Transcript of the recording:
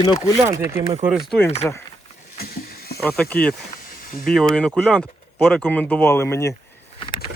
Інокулянт, яким ми користуємося, отакий от біоінокулянт, порекомендували мені.